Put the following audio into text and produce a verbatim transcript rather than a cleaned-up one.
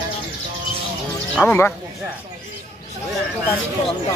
Apa, Mbah?